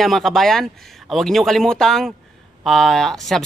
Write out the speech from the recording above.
Mga kabayan, huwag niyo kalimutang.